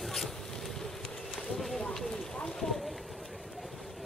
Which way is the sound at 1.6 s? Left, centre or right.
Centre.